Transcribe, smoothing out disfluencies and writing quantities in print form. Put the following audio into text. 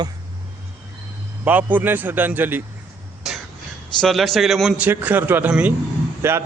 भावपूर्ण श्रद्धांजली. सर लक्ष गेले म्हणून चेक करतो आता मी. त्यात.